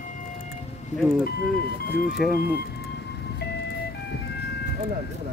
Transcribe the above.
อยู่แถวหมู่